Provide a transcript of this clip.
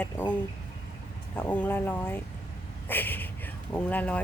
ดองค์ ถ้าองค์ละ 100 องค์ละ 100